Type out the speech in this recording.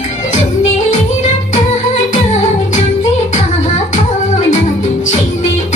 Juneli.